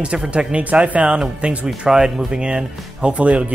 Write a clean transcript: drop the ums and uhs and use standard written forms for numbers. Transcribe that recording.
Different techniques I found and things we've tried moving in. Hopefully it'll give